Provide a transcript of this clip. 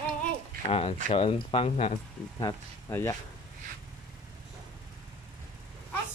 啊，小恩放他呀。